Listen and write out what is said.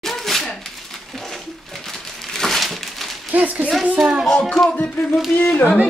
Qu'est-ce que c'est que ça? Encore des Playmobil. Avec